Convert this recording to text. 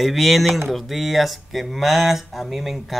Ahí vienen los días que más a mí me encantan.